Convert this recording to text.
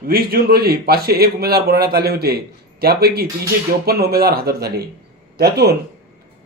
20 जून रोजी 501 उमेदवार बोलवण्यात आले होते. त्यापैकी 354 उमेदवार हजर झाले. त्यातून